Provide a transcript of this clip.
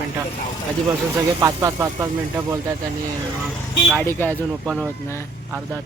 मिनटं कधीपासून सगळे 5-5 5-5 मिनटं बोलतात आणि गाडी काय अजून ओपन होत नाही. अर्धा.